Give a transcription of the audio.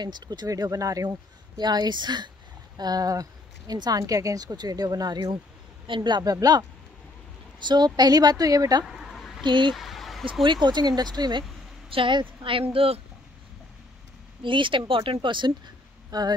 Against कुछ video बना रही हूँ या इस इंसान के अगेंस्ट कुछ वीडियो बना रही हूँ and blah blah blah. So पहली बात तो ये बेटा कि इस पूरी कोचिंग इंडस्ट्री में शायद I am the least important person.